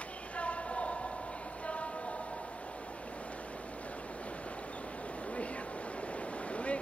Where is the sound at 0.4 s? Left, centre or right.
Left.